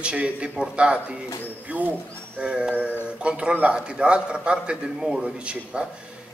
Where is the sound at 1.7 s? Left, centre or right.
Right.